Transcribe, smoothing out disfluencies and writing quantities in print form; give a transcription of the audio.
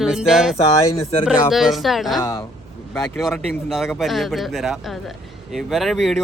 Mister Sai, mister Jafar, ബാക്കിൽ കുറെ teams ഉണ്ട്, അതൊക്കെ പരിചയപ്പെടുത്തി തരാം. ഇവരുടെ വീഡിയോ.